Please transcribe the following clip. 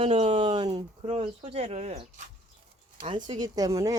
저는 그런 소재를 안 쓰기 때문에.